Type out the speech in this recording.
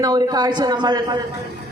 ഒരു കാഴ്ച നമ്മൾ.